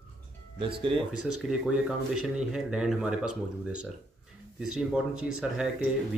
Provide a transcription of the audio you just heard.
Basically officers के लिए कोई अकोमोडेशन नहीं है, लैंड हमारे पास मौजूद है सर। तीसरी इंपॉर्टेंट चीज़ सर है कि।